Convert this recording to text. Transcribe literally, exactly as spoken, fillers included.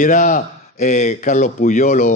Era eh, Carlos Puyol o